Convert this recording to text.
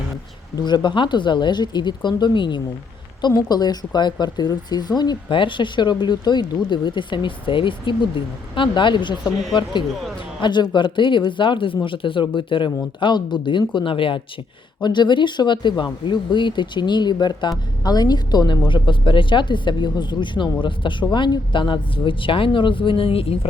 Дуже багато залежить і від кондомініуму. Тому, коли я шукаю квартиру в цій зоні, перше, що роблю, то йду дивитися місцевість і будинок, а далі вже саму квартиру. Адже в квартирі ви завжди зможете зробити ремонт, а от будинку навряд чи. Отже, вирішувати вам, любити чи ні Ліберта, але ніхто не може посперечатися в його зручному розташуванню та надзвичайно розвиненій інфраструктурі.